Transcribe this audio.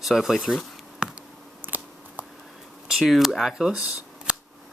So I play 3. 2 Akelous.